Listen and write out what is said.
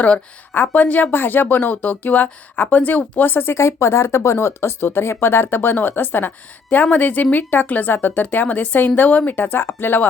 आपण ज्या भाज्या बनवतो किंवा आपण जे उपवासाचे काही पदार्थ बनवत असतो, तर हे पदार्थ बनवत असताना त्यामध्ये जे मीठ टाकलं जातं, तर त्यामध्ये सैंधव मिठाचा आपल्याला.